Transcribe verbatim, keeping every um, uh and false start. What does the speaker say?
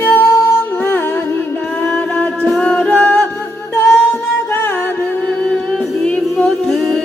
영원히 나라처럼 떠나가는 뒷모습.